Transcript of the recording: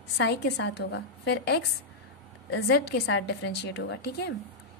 साई के साथ होगा, फिर एक्स जेड के साथ डिफ्रेंशिएट होगा, ठीक है।